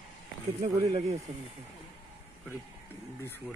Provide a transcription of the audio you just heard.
कितने गोली लगी है सर उनको? करीब 20 गोली।